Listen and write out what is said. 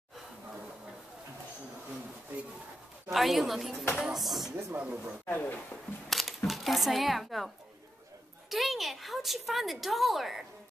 Are you looking for this? This is my little brother. Yes, I am. Go. Dang it, how'd she find the dollar?